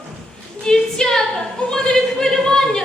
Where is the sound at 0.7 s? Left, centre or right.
Centre.